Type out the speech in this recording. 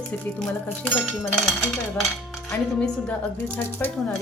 Recipe तुम्हाला कशी वाटली मला नक्की कळवा आणि तुम्ही सुद्धा अगदी झटपट होणारी.